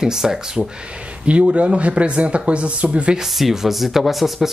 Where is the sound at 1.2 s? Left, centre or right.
Right.